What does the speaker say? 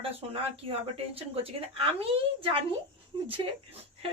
সোনা কি হবে টেনশন করছে, কিন্তু আমি জানি যে।